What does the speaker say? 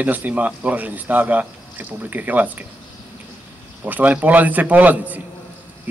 Vrijednostima Oružanih snaga Republike Hrvatske. Poštovane polaznice i polaznici,